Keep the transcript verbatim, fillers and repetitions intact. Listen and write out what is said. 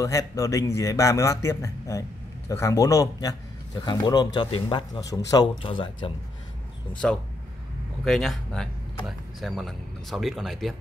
Heading gì đấy ba mươi oát tiếp này. Đấy, trở kháng bốn ôm nhá, trở kháng bốn ôm cho tiếng bass nó xuống sâu, cho giải trầm xuống sâu. Ok nhá. Đấy, đây xem còn đằng, đằng sau đít con này tiếp.